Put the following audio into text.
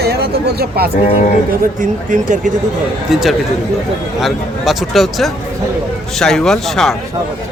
এরা তো বলছে 5 কেজি দুধ হবে, 3-4 কেজি দুধ হবে। 3-4 কেজি দুধ হবে। আর বাছুরটা হচ্ছে শাহিওয়াল ষাঁড়।